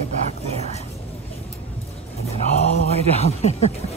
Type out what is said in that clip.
Back there. And then all the way down there.